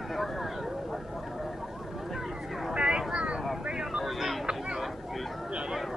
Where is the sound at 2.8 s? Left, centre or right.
Right.